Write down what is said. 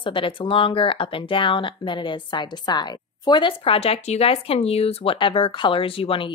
so that it's longer up and down than it is side to side. For this project, you guys can use whatever colors you want to